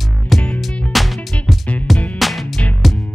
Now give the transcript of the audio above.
(no speech)